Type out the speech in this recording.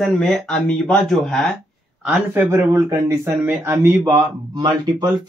में अमीबा जो है, अनफेवरेबल कंडीशन में अमीबा मल्टीपल।